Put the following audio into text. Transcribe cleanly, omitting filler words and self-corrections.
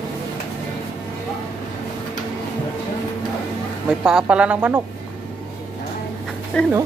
May paa pala ng manok. Ayun, oh.